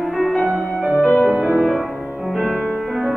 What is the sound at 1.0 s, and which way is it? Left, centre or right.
Music, left.